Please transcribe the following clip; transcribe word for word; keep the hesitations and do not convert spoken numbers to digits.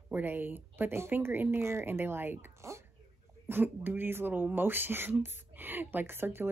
where they put their finger in there and they like do these little motions, like circular.